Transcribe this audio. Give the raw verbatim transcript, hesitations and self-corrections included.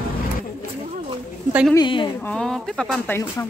Tai nu mi. Oh, pe papa tai nu tham.